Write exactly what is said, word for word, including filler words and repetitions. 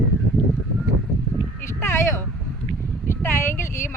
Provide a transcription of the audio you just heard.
ഇഷ്ടമായോ? ഇഷ്ടമായെങ്കിൽ ഈ.